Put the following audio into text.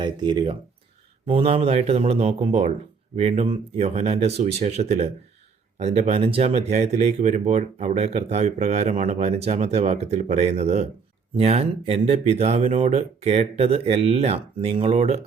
തീരുക. മൂന്നാമതായിട്ട് നമ്മൾ നോക്കുമ്പോൾ വീണ്ടും യോഹന്നാന്റെ സുവിശേഷത്തിൽ അതിന്റെ 15-ാം അധ്യായത്തിലേക്ക് വരുമ്പോൾ അവിടെ കർത്താവ് ഇപ്രകാരമാണ് 15-ാമത്തെ വാക്യത്തിൽ പറയുന്നത്, ഞാൻ എന്റെ പിതാവിനോട് കേട്ടത് എല്ലാം നിങ്ങളോട്